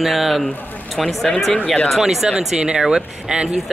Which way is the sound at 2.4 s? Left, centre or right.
Right.